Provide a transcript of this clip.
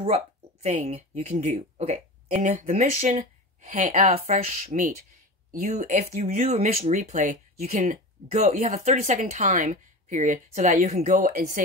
Corrupt thing you can do. Okay, in the mission, Fresh Meat, if you do a mission replay, you can go, you have a 30-second time period so that you can go and